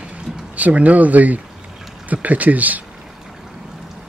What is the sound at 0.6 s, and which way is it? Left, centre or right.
Speech, right.